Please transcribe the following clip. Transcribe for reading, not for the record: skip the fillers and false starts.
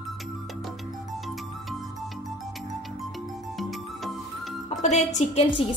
അപ്പോൾ ദേ chicken cheese.